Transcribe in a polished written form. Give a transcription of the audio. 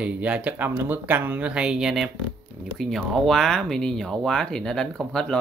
Thì ra chất âm nó mới căng, nó hay nha anh em. Nhiều khi nhỏ quá, mini nhỏ quá thì nó đánh không hết loa.